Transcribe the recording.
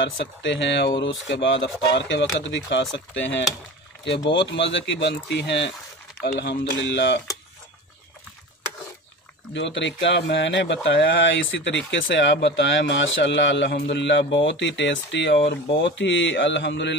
कर सकते हैं और उसके बाद अफ्तार के वक्त भी खा सकते हैं। ये बहुत मज़े की बनती हैं अल्हम्दुलिल्लाह। जो तरीका मैंने बताया है इसी तरीके से आप बताएं, माशाअल्लाह अल्हम्दुलिल्लाह बहुत ही टेस्टी और बहुत ही अल्हम्दुलिल्लाह।